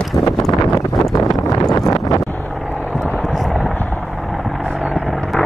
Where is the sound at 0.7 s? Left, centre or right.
Left.